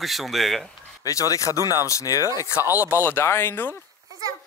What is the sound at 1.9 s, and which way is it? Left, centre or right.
Speech, left.